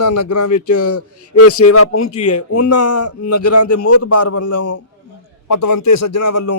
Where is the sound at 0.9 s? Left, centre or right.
Left.